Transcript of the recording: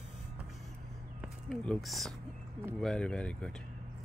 Looks very, very good.